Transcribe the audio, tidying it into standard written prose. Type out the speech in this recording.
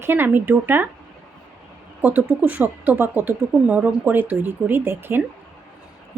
দেখেন আমি ডোটা কতটুকু শক্ত বা কতটুকু নরম করে তৈরি করি। দেখেন।